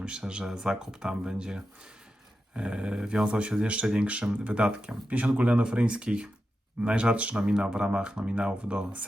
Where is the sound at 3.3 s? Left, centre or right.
Right.